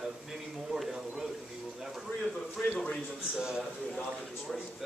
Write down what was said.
Many more down the road whom he will never. Three of the regents who adopted this resolution.